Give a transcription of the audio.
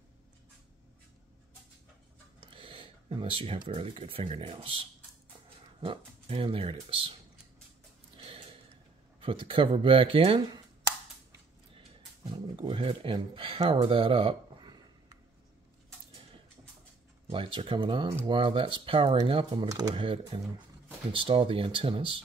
Unless you have really good fingernails. Oh, and there it is. Put the cover back in. And I'm going to go ahead and power that up. Lights are coming on. While that's powering up, I'm going to go ahead and install the antennas.